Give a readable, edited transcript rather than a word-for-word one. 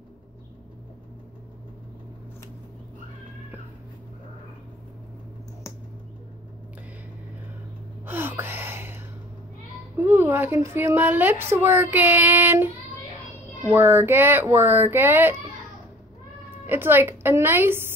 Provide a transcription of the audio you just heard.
Okay. Ooh, I can feel my lips working. Work it, work it. It's like a nice